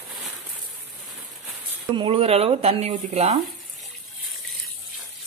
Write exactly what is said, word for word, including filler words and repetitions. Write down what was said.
முழுகிற அளவு தண்ணி ஊற்றிக்கலாம்.